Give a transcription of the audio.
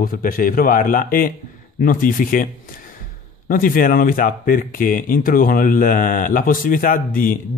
Avuto il piacere di provarla, e notifiche. Notifiche è la novità perché introducono la possibilità di